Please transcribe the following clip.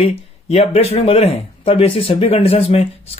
या breast feeding mother हैं, तब ऐसी सभी कंडीशंस में।